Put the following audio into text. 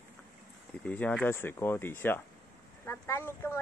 弟弟现在在水沟底下。爸爸，你跟我。